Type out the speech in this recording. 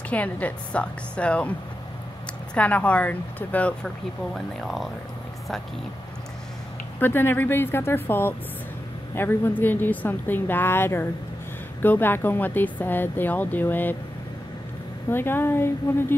Candidate sucks, so it's kind of hard to vote for people when they all are like sucky. But then everybody's got their faults. Everyone's gonna do something bad or go back on what they said. They all do it. Like, I want to do